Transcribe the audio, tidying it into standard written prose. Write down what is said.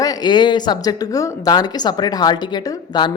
ఏ సబ్జెక్టుకు దానికి separate hall ticket, దాని.